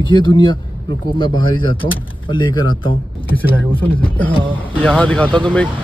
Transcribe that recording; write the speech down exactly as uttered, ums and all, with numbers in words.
देखिए दुनिया, रुको मैं बाहर ही जाता हूँ और लेकर आता हूँ। किसे लाएगा उस वाले से? हाँ यहाँ दिखाता हूँ तुम्हें।